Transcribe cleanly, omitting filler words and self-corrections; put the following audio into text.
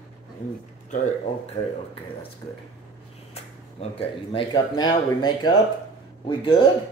Okay, that's good. Okay, you make up now? We make up? We good?